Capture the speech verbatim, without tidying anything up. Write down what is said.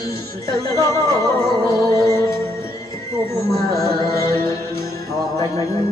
ទៅលោ គុំអើយអបដេញ។